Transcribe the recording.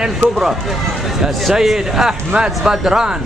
الكبرى السيد أحمد بدران.